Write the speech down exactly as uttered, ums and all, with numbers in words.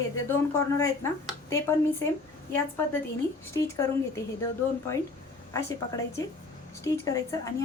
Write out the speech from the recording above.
हे जे दोन कॉर्नर आहेत ना, ते पण मी सेम याच पद्धतीने स्टिच करून घेते. हे दोन पॉईंट असे पकडायचे, स्टिच करायचं आणि.